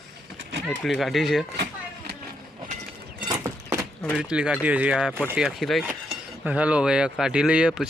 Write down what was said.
એટલી કાઢી છે હવે, એટલી કાઢી હજી આ પટ્ટી આખી રહી. ચાલો હવે આ કાઢી લઈએ પછી.